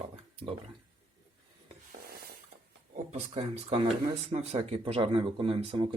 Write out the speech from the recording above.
Добре. Опускаємо сканер вниз, на всякий пожарний виконуємо.